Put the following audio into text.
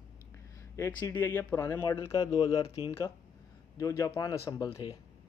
एक CDI है पुराने मॉडल का 2003 का, जो जापान असम्बल थे।